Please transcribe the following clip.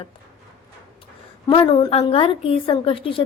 म्हणून अंगारकी संकष्टी.